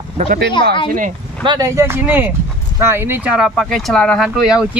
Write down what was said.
Deketin, Bang, sini. Nah, Deja sini. Nah, ini cara pakai celana hantu ya, Uci.